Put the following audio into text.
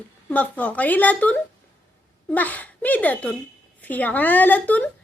মাফঈলাতুন, মাহমিদাতুন, ফিআলাতুন।